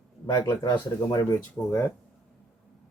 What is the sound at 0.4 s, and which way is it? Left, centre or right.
Speech, left.